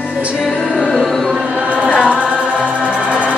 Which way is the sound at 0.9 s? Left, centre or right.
Centre.